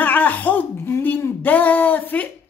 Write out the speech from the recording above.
مع حضن دافئ.